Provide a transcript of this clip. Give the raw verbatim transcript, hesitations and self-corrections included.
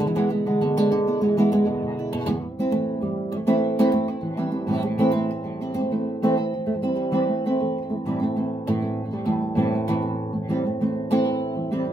(no speech)